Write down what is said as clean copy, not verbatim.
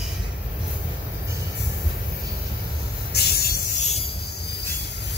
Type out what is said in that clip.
(no speech)